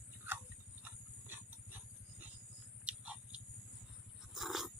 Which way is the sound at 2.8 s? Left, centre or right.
Centre.